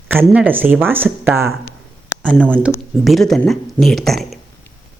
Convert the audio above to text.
ಕನ್ನಡ ಸೇವಾಸಕ್ತ ಅನ್ನೋ ಒಂದು ಬಿರುದನ್ನು ನೀಡ್ತಾರೆ.